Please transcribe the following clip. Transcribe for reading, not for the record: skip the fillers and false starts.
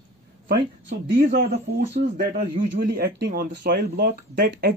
Fine. So these are the forces that are usually acting on the soil block that